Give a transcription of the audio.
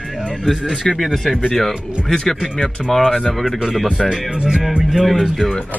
It's going to be in the same video. He's going to pick me up tomorrow, and then we're going to go to the buffet. That's what we doing. Let's do it.